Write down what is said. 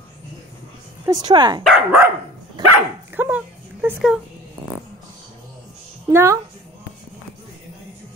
Let's try. Come on. Come on. Let's go. No?